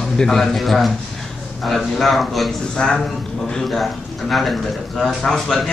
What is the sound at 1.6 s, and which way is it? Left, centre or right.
A man's voice, centre.